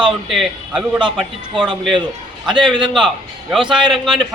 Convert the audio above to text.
ఉంటే అవి కూడా పట్టించుకోవడం లేదు. అదేవిధంగా వ్యవసాయ రంగాన్ని